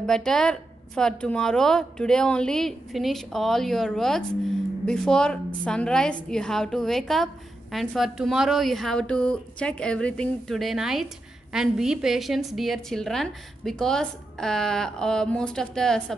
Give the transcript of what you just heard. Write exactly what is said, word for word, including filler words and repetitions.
Better for tomorrow. Today only finish all your works. Before sunrise you have to wake up, and for tomorrow you have to check everything today night. And be patient, dear children, because uh, uh, most of the